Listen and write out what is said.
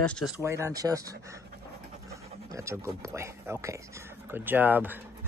Just white on chest. That's a good boy. Okay, good job.